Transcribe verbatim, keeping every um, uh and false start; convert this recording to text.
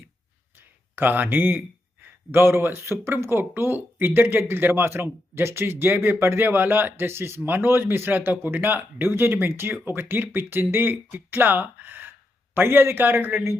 కానీ గౌరవ సుప్రీంకోర్టు ఇద్దరు జడ్జిల ధర్మాసనం justice JB Pardiwala, justice Manoj మిశ్రాతో కూడిన డివిజన్ బెంచి ఒక తీర్పు ఇచ్చింది. ఇట్లా పై అధికారుల నుంచి.